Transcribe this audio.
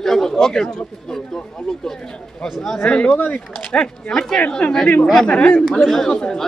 Okay.